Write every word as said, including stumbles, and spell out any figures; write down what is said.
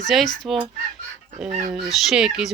Хазяйство, е, ще якийсь.